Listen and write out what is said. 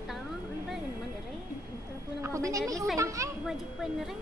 Ano ba yun naman, ere? Ako din ay may utang eh. Magic pen ere.